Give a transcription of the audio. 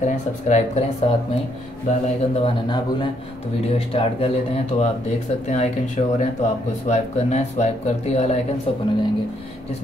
करें, सब्सक्राइब करें, साथ में बेल आइकन दबाना ना भूलें। तो वीडियो स्टार्ट कर लेते हैं। तो आप देख सकते हैं आइकन शो हो रहे हैं, तो आपको स्वाइप करना है। स्वाइप करते ही all icon open हो जाएंगे। जिसमें